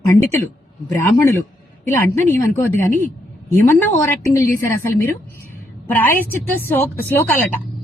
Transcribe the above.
పండితులు, బ్రాహ్మణులు ఇలా అంటున్నాను ఏమనుకోవద్దు, కానీ ఏమన్నా ఓవర్ యాక్టింగ్లు చేశారు అసలు మీరు. ప్రాయశ్చిత్త శ్లోకాలట.